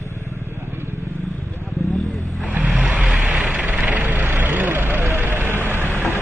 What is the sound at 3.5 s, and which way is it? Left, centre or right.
Vehicle, right.